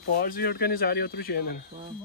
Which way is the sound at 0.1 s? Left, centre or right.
Left.